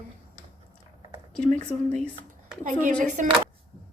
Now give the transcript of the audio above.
Girmek zorundayız. Yoksa Ben girmek öleceğiz. istemiyorum.